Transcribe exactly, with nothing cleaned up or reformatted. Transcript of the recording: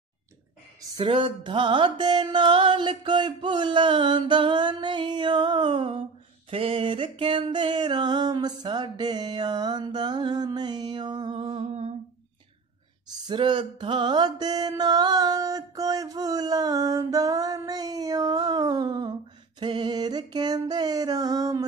श्रद्धा दे नाल कोई बुलांदा नहीं ओ, फेर कहंदे राम साडे आंदा नहीं ओ। श्रद्धा दे नाल कोई बुलांदा नहीं ओ, फेर कहंदे राम।